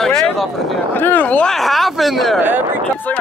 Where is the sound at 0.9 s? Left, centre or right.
Left.